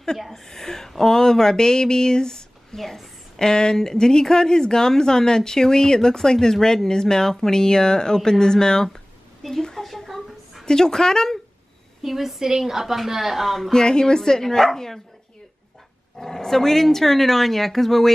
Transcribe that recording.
Yes. All of our babies. Yes. And did he cut his gums on that chewy? It looks like there's red in his mouth when he opened his mouth. Did you cut your gums? Did you cut him? He was sitting up on the Yeah, he was sitting right here. Really cute. So we didn't turn it on yet because we're waiting.